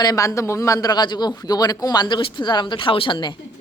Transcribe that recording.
이번에 못 만들어가지고 요번에 꼭 만들고 싶은 사람들 다 오셨네.